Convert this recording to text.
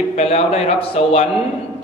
ไปแล้วได้รับสวรรค์